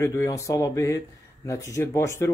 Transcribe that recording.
Do yan sala bihêt netîcet baştir.